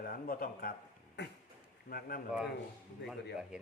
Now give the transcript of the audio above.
หลานบ่ต้องกลับ มักนำ เพราะ มันก็เห็น